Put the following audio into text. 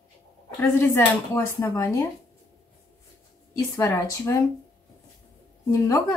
Разрезаем у основания и сворачиваем. Немного